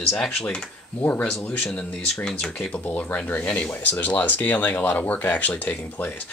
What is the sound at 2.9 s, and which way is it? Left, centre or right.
Speech, left.